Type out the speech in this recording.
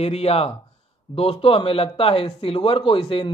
Area. दोस्तों, हमें लगता है सिल्वर को इसे।